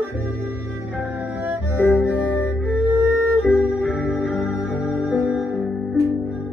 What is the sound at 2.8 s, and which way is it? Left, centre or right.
Music, right.